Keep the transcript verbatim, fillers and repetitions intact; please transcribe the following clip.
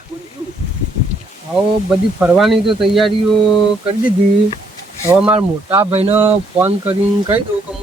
હવે બધી ફરવાની તો તૈયારીઓ કરી દીધી. હવે મારા મોટા ભાઈને ફોન કરીને કહી દઉં કે.